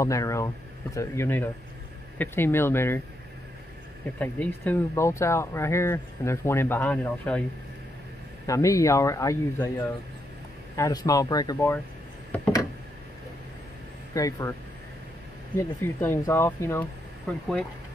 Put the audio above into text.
Alternator on. You'll need a 15 millimeter. You have to take these two bolts out right here, and there's one in behind it. I'll show you. Now me, I use a I had a small breaker bar. Great for getting a few things off, you know, pretty quick.